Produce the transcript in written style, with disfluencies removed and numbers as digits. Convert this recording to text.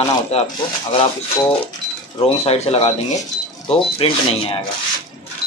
होता है आपको। अगर आप इसको रॉन्ग साइड से लगा देंगे तो प्रिंट नहीं आएगा।